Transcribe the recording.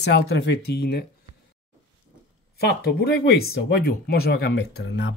Altre fettine. Fatto pure questo, voglio, mo ci vado a mettere una.